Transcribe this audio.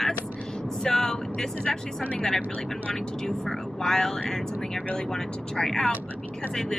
So this is actually something that I've really been wanting to do for a while and something I really wanted to try out, but because I live